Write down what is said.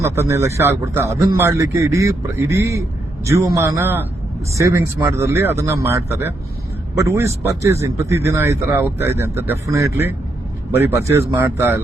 10-15 ಲಕ್ಷ ಆಗ್ಬಿಡ್ತಾ. ಅದನ್ನ ಮಾಡ್ಲಿಕ್ಕೆ ಇಡೀ ಇಡೀ ಜೀವಮಾನ ಸೇವಿಂಗ್ಸ್ ಮಾಡೋದ್ರಲ್ಲಿ ಅದನ್ನ ಮಾಡ್ತಾರೆ. But who is purchasing? ಪ್ರತಿದಿನ ಈ ತರ ಹೋಗ್ತಾ ಇದೆ ಅಂತ ಡೆಫಿನೆಟ್ಲಿ ಬರೀ ಪರ್ಚೇಸ್ ಮಾಡ್ತಾ ಇಲ್ಲ.